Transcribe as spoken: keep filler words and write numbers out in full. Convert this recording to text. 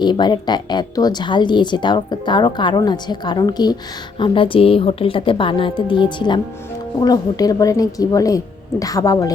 এবারেরটা এত ঝাল দিয়েছে, তার তারও কারণ আছে। কারণ কি, আমরা যে হোটেলটাতে বানাতে দিয়েছিলাম, ওগুলো হোটেল বলে না কি বলে, ঢাবা বলে।